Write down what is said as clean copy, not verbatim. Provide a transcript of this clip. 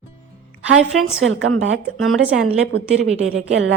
Hi friends, welcome back. നമ്മുടെ ചാനലിലെ പുതിയൊരു വീഡിയോയിലേക്ക്.